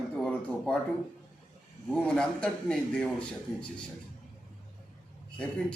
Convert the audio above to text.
జంతువులతో పాటు భూమిని అంతటినీ దేవుడు శపించేశాడు. శపించి.